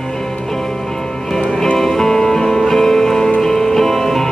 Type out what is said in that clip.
(no speech)